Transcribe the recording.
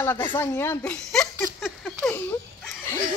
Las de San y Andy.